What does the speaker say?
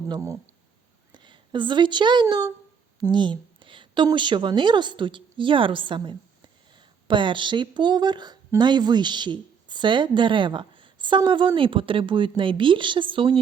Одному? Звичайно, ні, тому що вони ростуть ярусами. Перший поверх, найвищий, це дерева. Саме вони потребують найбільше сонячного.